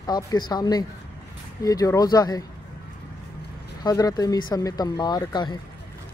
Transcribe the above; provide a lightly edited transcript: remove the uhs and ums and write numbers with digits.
आपके सामने ये जो रोज़ा है हज़रत मीसम तम्मार का है।